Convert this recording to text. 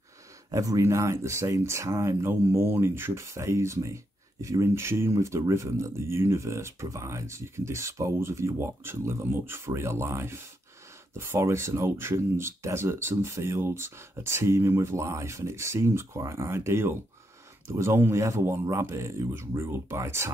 Every night the same time, no morning should faze me. If you're in tune with the rhythm that the universe provides, you can dispose of your watch and live a much freer life. The forests and oceans, deserts and fields are teeming with life, and it seems quite ideal. There was only ever one rabbit who was ruled by time.